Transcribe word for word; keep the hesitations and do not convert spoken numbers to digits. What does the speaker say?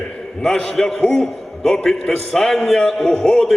На шляху до підписання угоди.